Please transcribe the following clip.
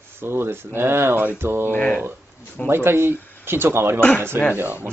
そうですね、割と、ね、毎回緊張感はありますね、そういう意味では。